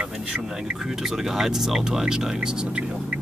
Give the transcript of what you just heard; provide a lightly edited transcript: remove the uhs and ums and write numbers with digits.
Wenn ich schon in ein gekühltes oder geheiztes Auto einsteige, ist das natürlich auch.